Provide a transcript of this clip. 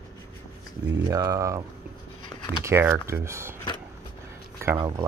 The characters, kind of